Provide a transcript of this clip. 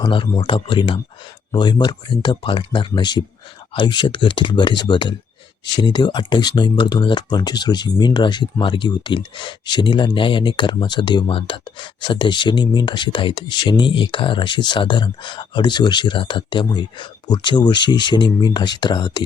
होणार मोठा परिणाम. नोव्हेंबरपर्यंत पालटणार नशीब, आयुष्यात घडतील बरेच बदल. शनिदेव 28 नोव्हेंबर 2025 रोजी मीन राशीत मार्गी होतील. शनीला न्याय आणि कर्माचा देव मानतात. सध्या शनी मीन राशीत आहेत. शनी एका राशीत साधारण 2.5 वर्षे राहतात. त्यामुळे पुढच्या वर्षी शनी मीन राशीत राहतील.